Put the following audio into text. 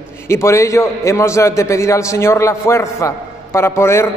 Y por ello hemos de pedir al Señor la fuerza para poder